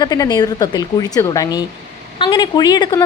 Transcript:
നേതൃത്വത്തിൽ കുഴിച്ചു തുടങ്ങി. അങ്ങനെ കുഴിയെടുക്കുന്ന